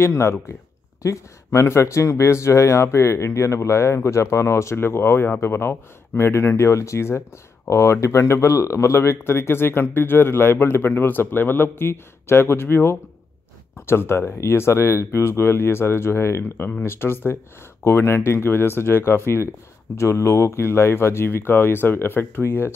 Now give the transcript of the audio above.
ना रुके, ठीक। मैन्युफैक्चरिंग बेस जो है यहाँ पे इंडिया ने बुलाया इनको, जापान और ऑस्ट्रेलिया को, आओ यहाँ पे बनाओ, मेड इन इंडिया वाली चीज़ है। और डिपेंडेबल, मतलब एक तरीके से ये कंट्री जो है reliable dependable supply, मतलब कि चाहे कुछ भी हो चलता रहे। ये सारे पीयूष गोयल, ये सारे जो है मिनिस्टर्स थे। कोविड-19 की वजह से जो है काफ़ी जो लोगों की लाइफ, आजीविका, ये सब इफेक्ट हुई है।